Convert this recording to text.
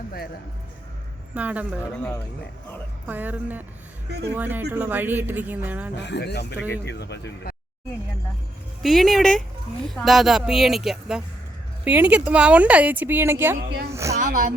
നാടൻ പയർ. പയറിന് പോവാനായിട്ടുള്ള വഴി ഇട്ടിരിക്കുന്നതാണ് കണ്ടോ? പീണി എവിടെ? ദാ ദാ പീണിക്ക, ദാ പീണിക്ക ഉണ്ടോ ചേച്ചി? പീണിക്ക.